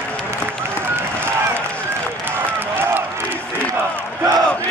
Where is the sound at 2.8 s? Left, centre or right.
Right.